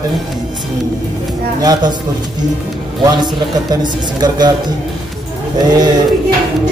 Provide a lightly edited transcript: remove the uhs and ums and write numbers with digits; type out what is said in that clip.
Isin nyaatas tolchitii, waan isin rakkattanis isin gargaarti.